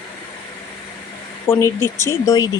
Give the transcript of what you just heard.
পনির দিচ্ছি, দই দিচ্ছি।